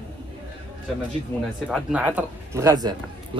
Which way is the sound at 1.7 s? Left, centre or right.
Centre.